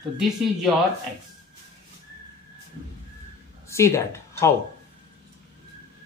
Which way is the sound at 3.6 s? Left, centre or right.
Centre.